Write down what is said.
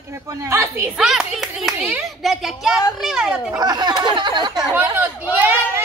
Que se pone Ah, sí. Desde aquí arriba lo tienen que Con los dientes.